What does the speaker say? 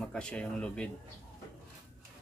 Magkasya yung lubid.